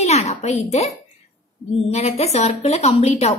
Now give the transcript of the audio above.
അപ്പൊ ഇത് ഇങ്ങനത്തെ സർക്കിള് കംപ്ലീറ്റ് ആവും.